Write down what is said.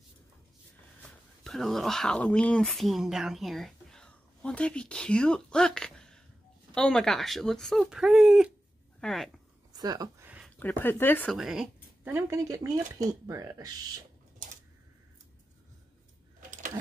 Put a little Halloween scene down here. Won't that be cute? Look. Oh my gosh, it looks so pretty. All right, so I'm going to put this away. Then I'm going to get me a paintbrush. I